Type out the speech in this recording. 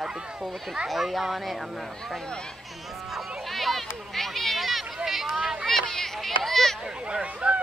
A big cool looking A on it. I'm gonna frame that.